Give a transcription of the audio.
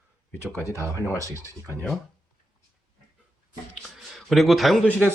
위쪽까지 다 활용할 수 있으니까요. 그리고 다용도실에